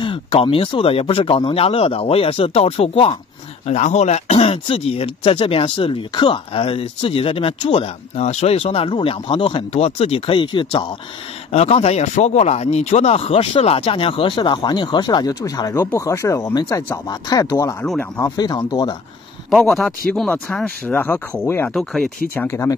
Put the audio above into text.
搞民宿的，也不是搞农家乐的，我也是到处逛，然后呢，自己在这边是旅客，自己在这边住的啊，所以说呢，路两旁都很多，自己可以去找。刚才也说过了，你觉得合适了，价钱合适了，环境合适了就住下来，如果不合适，我们再找吧，太多了，路两旁非常多的，包括他提供的餐食啊和口味啊，都可以提前给他们。